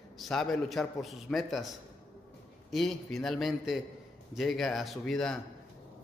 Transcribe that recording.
Sabe luchar por sus metas y finalmente llega a su vida.